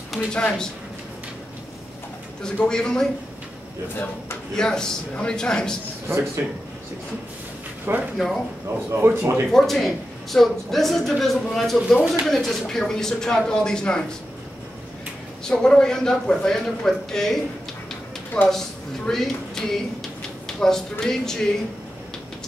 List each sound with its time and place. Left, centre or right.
0.3 s a man's voice: centre
2.6 s a man's voice: centre
4.6 s a man's voice: centre
6.0 s speech: right
7.9 s speech: right
9.5 s a woman's voice: centre
15.4 s a man's voice: centre
20.4 s a sound: centre
21.0 s a man's voice: centre